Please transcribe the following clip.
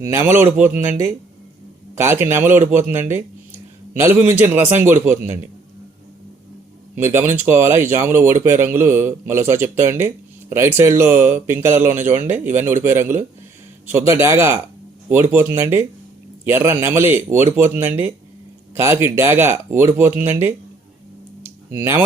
నెమలు ఓడిపోతుందండి. కాకి నెమలు ఓడిపోతుందండి. నలుపు మించిన రసంగా ఓడిపోతుందండి. మీరు గమనించుకోవాలా, ఈ జాములో ఓడిపోయే రంగులు మళ్ళీసారి చెప్తామండి. రైట్ సైడ్లో పింక్ కలర్లో ఉన్నాయి చూడండి, ఇవన్నీ ఓడిపోయే రంగులు. శుద్ధ డేగ ఓడిపోతుందండి. ఎర్ర నెమలి ఓడిపోతుందండి. కాకి డేగ ఓడిపోతుందండి. నెమలి.